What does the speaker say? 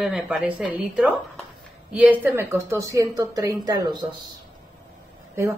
Me parece el litro. Y este me costó 130 los dos. Le digo,